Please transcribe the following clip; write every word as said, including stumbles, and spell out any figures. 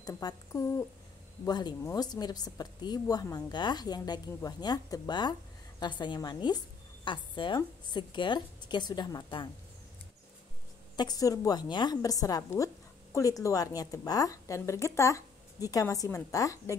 Tempatku. Buah limus mirip seperti buah mangga yang daging buahnya tebal, rasanya manis, asam, segar jika sudah matang. Tekstur buahnya berserabut, kulit luarnya tebal dan bergetah. Jika masih mentah,